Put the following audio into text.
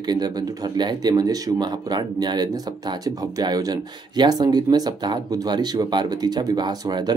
केंद्रबिंदू ठरले आहे ते म्हणजे शिवमहापुराण ज्ञानयज्ञ सप्ताहाचे भव्य आयोजन. या संगीतमय सप्ताहात बुधवारी शिवपार्वतीच्या विवाह सोहळ्यादरम्यान.